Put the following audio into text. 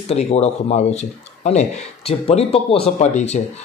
તરીકે ઓળખવામાં આવે છે. અને જે પરિપક્વ સપાટી છે.